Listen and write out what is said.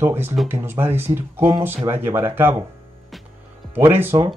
Es lo que nos va a decir cómo se va a llevar a cabo. Por eso,